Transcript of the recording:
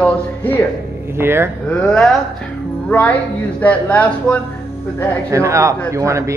Goes here. Here. Left, right. Use that last one. But actually and up. You want to be